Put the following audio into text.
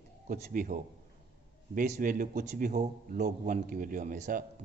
कुछ भी हो, बेस वैल्यू कुछ भी हो, log 1 की वैल्यू हमेशा।